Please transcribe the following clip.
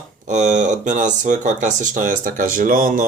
Odmiana zwykła, klasyczna jest taka zielono.